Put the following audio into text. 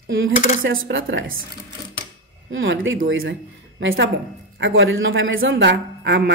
Um retrocesso pra trás. Um não, ele dei dois, né? Mas tá bom. Agora, ele não vai mais andar.